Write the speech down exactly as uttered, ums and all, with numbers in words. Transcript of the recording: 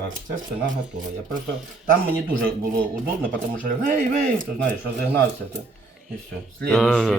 Так, це спина готова. Я просто там мені дуже було удобно, тому що гей, гей, то знаєш, розігнався, то і все. Следующий. Ага.